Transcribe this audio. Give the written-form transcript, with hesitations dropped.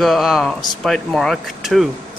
Speedmark 2.